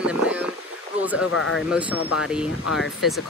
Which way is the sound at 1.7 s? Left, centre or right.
Centre.